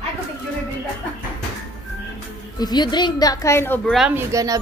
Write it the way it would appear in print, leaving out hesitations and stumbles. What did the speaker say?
If you drink that kind of rum, you're gonna